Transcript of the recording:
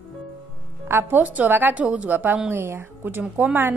Apostle vakatoudzwa pamweya kuti mukomana.